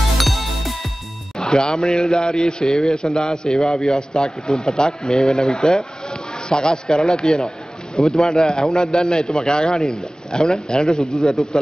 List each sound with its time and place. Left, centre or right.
0.2 s music: centre
1.4 s a man's voice: centre